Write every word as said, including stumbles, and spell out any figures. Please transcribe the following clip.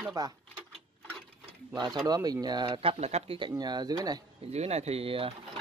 Nó vào. Và sau đó mình cắt là cắt cái cạnh dưới này. Cạnh dưới này thì.